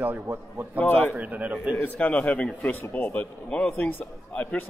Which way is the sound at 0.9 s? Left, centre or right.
Left.